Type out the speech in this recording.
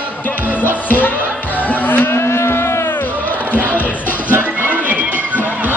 Dallas, what's up? Dallas, jump on it.